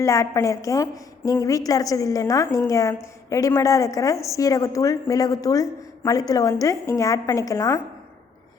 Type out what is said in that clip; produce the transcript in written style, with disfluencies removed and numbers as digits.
Add பண்ணியிருக்கேன். நீங்கள் வீட்டில் அரைச்சது இல்லைன்னா நீங்கள் ரெடிமேடாக இருக்கிற சீரகத்தூள், மிளகுத்தூள், மல்லித்தூளை வந்து நீங்கள் ஆட் பண்ணிக்கலாம்.